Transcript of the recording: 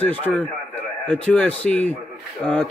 A 2SC.